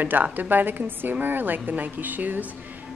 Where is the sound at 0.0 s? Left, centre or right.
Right.